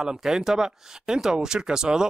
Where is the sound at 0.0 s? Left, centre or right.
Centre.